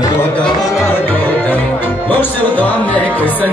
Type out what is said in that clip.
Nu știu, Doamne, cât să.